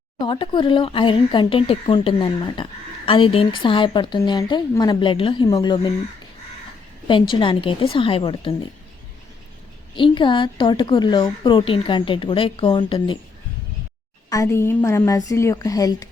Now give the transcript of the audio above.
తోటకూరలో iron content ఎక్కువ ఉంటుందన్నమాట. అది దేనికి సహాయపడుతుంది అంటే మన బ్లడ్లో హిమోగ్లోబిన్ పెంచడానికి అయితే సహాయపడుతుంది. ఇంకా తోటకూరలో ప్రోటీన్ కంటెంట్ కూడా ఎక్కువ ఉంటుంది. అది మన మజిల్ యొక్క హెల్త్.